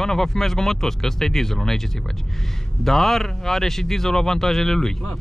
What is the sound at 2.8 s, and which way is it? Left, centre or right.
Speech, centre.